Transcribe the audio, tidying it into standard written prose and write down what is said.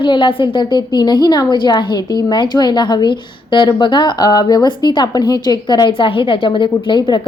असेल तर ते तीनही नावं जी आहे ती मॅच व्हायला हवी. तर बघा, व्यवस्थित आपण हे चेक करायचं आहे, त्याच्यामध्ये कुठल्याही प्रकार.